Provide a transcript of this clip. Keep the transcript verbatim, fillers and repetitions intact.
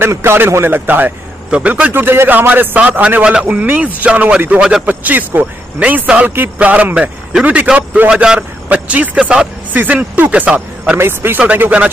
Garden होने लगता है। तो बिल्कुल जुड़ जाइएगा हमारे साथ आने वाला उन्नीस जनवरी दो हज़ार पच्चीस को नई साल की प्रारंभ है यूनिटी कप दो हज़ार पच्चीस के साथ, सीजन टू के साथ। और मैं special thank you कहना।